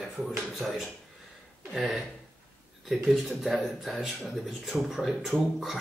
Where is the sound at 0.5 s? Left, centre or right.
Centre.